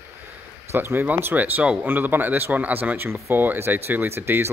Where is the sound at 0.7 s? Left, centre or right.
Right.